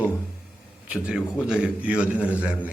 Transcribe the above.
Чотири входи і один резервний.